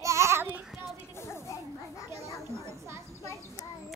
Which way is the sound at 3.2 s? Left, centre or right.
Left.